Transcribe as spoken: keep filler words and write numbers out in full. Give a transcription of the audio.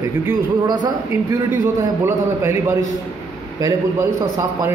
क्योंकि उसमें थोड़ा सा इम्प्योरिटीज़ होता है। बोला था मैं पहली बारिश, पहले कुछ बारिश तो साफ पानी।